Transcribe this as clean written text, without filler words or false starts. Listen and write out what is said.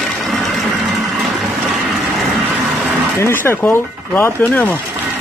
Enişte kol rahat dönüyor mu?